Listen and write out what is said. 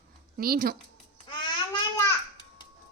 ನೀನು. ನಾನಲ್ಲ.